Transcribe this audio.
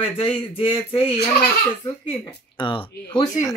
જે છે એમાં જ સુખી ને ખુશી.